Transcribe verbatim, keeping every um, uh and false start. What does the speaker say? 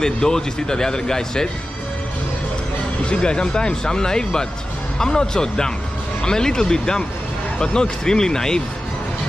The dodgy street that the other guy said. You see, guys, sometimes I'm naive, but I'm not so dumb. I'm a little bit dumb, but not extremely naive.